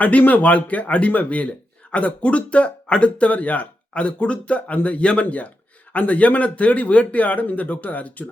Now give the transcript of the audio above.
அடிமை வாழ்க்கை, அடிமை வேலை. அதை கொடுத்த அடுத்தவர் யார்? அதை கொடுத்த அந்த யமன் யார்? அந்த யமனை தேடி வேட்டையாடும் இந்த டாக்டர் அர்ச்சுனா.